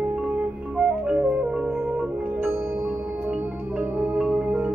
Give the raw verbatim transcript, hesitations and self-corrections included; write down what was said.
(no speech)